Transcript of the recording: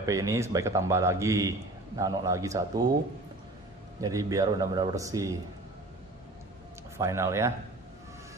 Ini sebaiknya tambah lagi, nano lagi satu, jadi biar benar-benar bersih final ya.